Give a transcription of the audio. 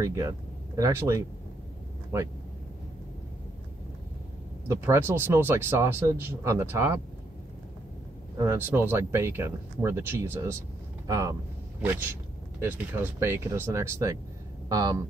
Good. It actually, like, the pretzel smells like sausage on the top, and then it smells like bacon where the cheese is, which is because bacon is the next thing.